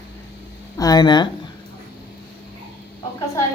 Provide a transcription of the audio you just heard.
ఆయన. ఒక్కసారి.